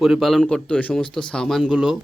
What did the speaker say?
পরিপালন করতো এই সমস্ত সামানগুলো।